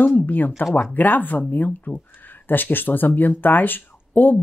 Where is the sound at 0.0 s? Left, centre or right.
Left.